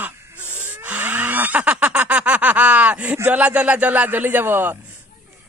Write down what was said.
জ্বলা জ্বলা জ্বলা জ্বলি যাব।